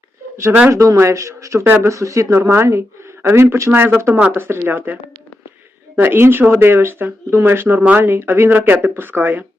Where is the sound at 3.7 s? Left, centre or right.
Right.